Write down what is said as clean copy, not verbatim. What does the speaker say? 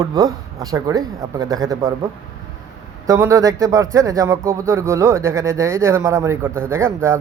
উঠবো, আশা করি আপনাকে দেখাতে পারবো। তো বন্ধুরা দেখতে পাচ্ছেন এই যে আমার কবুতরগুলো দেখেন, এই দেখেন মারামারি করতেছে, দেখেন যার।